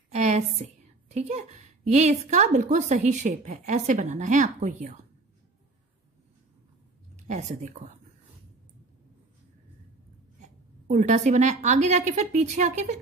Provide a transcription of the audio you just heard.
ऐसे, ठीक है। ये इसका बिल्कुल सही शेप है, ऐसे बनाना है आपको ये। ऐसे देखो आप, उल्टा से बनाए, आगे जाके फिर पीछे आके फिर।